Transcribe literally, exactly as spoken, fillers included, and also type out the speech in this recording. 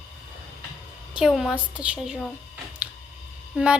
કેવું મસ્ત છે જો. મારી.